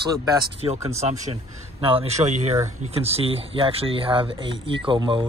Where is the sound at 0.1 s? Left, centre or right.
Centre.